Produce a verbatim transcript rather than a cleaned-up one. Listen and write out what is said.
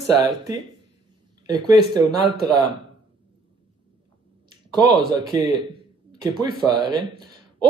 E questa è un'altra cosa che, che puoi fare.